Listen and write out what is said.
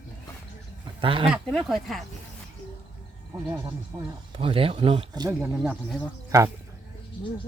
ตา ถากจะไม่ค่อยถาก พอแล้วครับพอแล้ว พอแล้วเนาะ กำลังเดือนยำๆผมเห็นปะ ครับ